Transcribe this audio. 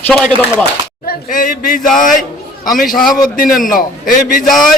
সবাইকে ধন্যবাদ। এই বিজয় আমি শাহাবুদ্দিনের ন, এই বিজয়।